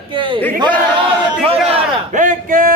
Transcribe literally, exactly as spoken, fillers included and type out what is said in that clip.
ಬೇಕೇ.